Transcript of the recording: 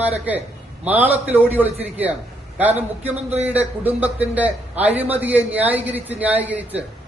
മാളത്തിൽ ഓടി ഒളിച്ചിരിക്കുകയാണ്. കാരണം മുഖ്യമന്ത്രിയുടെ കുടുംബത്തിന്റെ അഴിമതിയെ ന്യായീകരിച്ച് ന്യായീകരിച്ച്.